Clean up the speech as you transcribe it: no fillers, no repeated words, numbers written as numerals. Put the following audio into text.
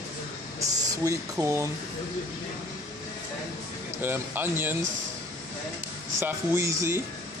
Sweet corn, onions, safweezy.